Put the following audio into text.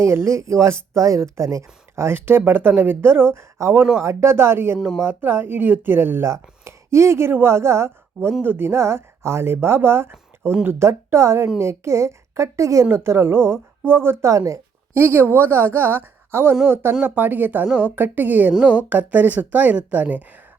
ಮನೆಯಲ್ಲಿ ವಾಸಿಸ್ತಾ ಇರುತ್ತಾನೆ. ಅಷ್ಟೇ ಬಡತನವಿದ್ದರೂ ಅವನು ಅಡ್ಡದಾರಿಯನ್ನು ಮಾತ್ರ ಹಿಡಿಯುತ್ತಿರಲಿಲ್ಲ. ಹೀಗಿರುವಾಗ ಒಂದು ದಿನ ಆಲಿಬಾಬಾ ಒಂದು ದಟ್ಟ ಅರಣ್ಯಕ್ಕೆ ಕಟ್ಟಿಗೆಯನ್ನು ತರಲು ಹೋಗುತ್ತಾನೆ. ಹೀಗೆ ಹೋದಾಗ ಅವನು ತನ್ನ ಪಾಡಿಗೆ ತಾನು ಕಟ್ಟಿಗೆಯನ್ನು ಕತ್ತರಿಸುತ್ತಾ ಇರುತ್ತಾನೆ.